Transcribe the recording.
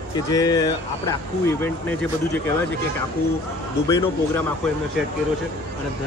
કે જે આપણે આખું ઇવેન્ટને જે બધું જે કહેવાય છે કે આખું દુબઈનો પ્રોગ્રામ આખો એમને સેટ કર્યો છે અને.